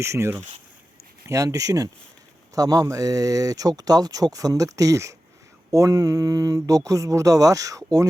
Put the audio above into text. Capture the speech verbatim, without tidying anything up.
Düşünüyorum. Yani düşünün. Tamam, ee, çok dal çok fındık değil. on dokuz burada var. on